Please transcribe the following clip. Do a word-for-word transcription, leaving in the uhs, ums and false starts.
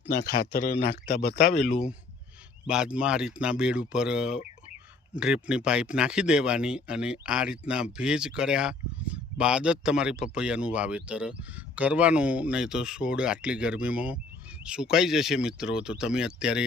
રીતના ખાતર નાખતા બતાવેલું. બાદમાં આ રીતના બેડ ઉપર ડ્રીપની પાઇપ નાખી દેવાની અને આ રીતના ભેજ કર્યા બાદ જ તમારે પપૈયાનું વાવેતર કરવાનું, નહીં તો છોડ આટલી ગરમીમાં સુકાઈ જશે મિત્રો. તો તમે અત્યારે.